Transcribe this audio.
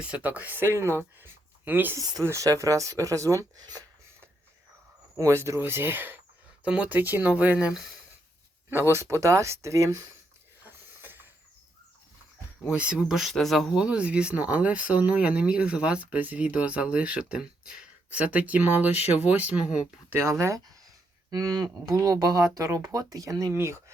Так сильно. Місяць лише враз разом. Ось, друзі. Тому такі новини на господарстві. Ось, вибачте за голос, звісно, але все одно я не міг з вас без відео залишити. Все-таки мало ще восьмого бути, але було багато роботи, я не міг.